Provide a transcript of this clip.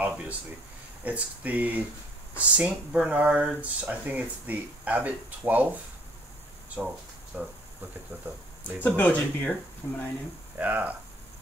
Obviously. It's the St. Bernard's, I think it's the Abbot 12. So look at what the label It's a Belgian beer, from what I knew. Yeah.